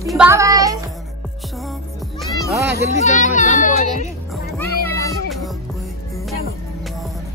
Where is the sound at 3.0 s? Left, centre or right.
Left.